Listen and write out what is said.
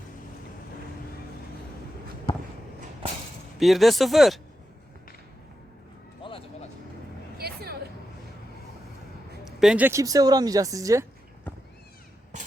1'de 0. Olacak olacak. Kesin olur. Bence kimse vuramayacak sizce.